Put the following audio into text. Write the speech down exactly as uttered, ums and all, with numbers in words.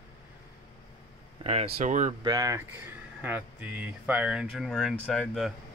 All right, so we're back at the fire engine. We're inside the